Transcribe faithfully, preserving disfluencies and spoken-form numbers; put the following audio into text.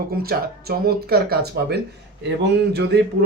চমৎকার কাজ পাবেন। এবং যদি পুরো